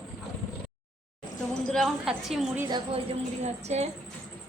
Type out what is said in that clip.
তো বন্ধুরা এখন খাচ্ছি মুড়ি, দেখো এই যে মুড়ি খাচ্ছে।